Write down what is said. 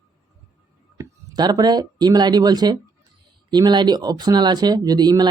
তারপরে email ID বলছে, email ID optional আছে। যদি ইমেল